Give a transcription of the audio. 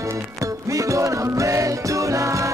We gonna play tonight.